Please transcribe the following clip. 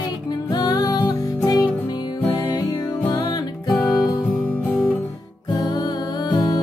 Take me low, take me where you wanna go. Go.